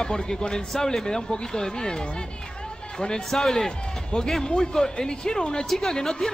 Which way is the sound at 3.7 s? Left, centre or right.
Left.